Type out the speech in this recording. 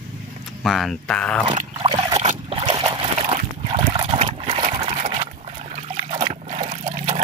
Mantap.